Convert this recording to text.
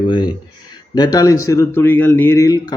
டெட்டாலின் சிறு துளிகள் நீரில்.